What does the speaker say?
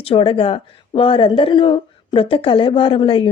చూడగా వారందరూ మృత కళేబరములై.